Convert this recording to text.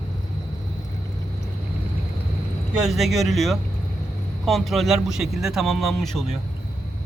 Gözle görülüyor. Kontroller bu şekilde tamamlanmış oluyor.